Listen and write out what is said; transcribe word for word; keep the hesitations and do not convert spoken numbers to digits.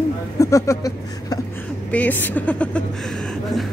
Peace.